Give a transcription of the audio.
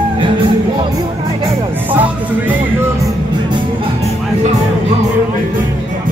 You and I had a talk this morning.